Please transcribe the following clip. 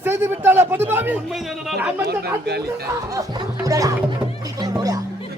செய்து விட்டாளா படுபாவி? உண்மைதானடா. நான் வந்த நாட்டு உடடா, ஓடியா.